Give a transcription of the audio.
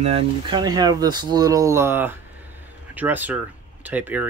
And then you kind of have this little dresser type area.